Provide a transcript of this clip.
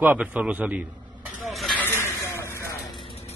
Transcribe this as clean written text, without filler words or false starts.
Qua per farlo salire. No, per salire.